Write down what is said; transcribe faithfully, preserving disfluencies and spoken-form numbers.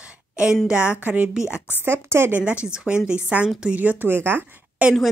And uh, Karebi accepted, and that is when they sang Tuirio Twega. And when